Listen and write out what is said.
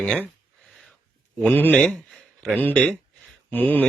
1 2 3.